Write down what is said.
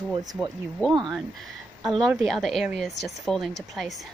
Towards what you want, a lot of the other areas just fall into place.